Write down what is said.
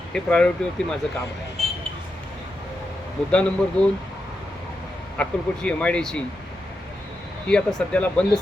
हे प्रायोरिटीवरती माझं काम आहे. मुद्दा नंबर 2, अक्कलकोटची MIDC ही आता सध्याला बंद.